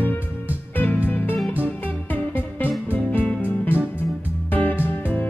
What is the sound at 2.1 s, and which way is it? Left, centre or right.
Music, left.